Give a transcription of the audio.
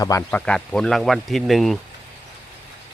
บาลประกาศผลรางวัลที่ 1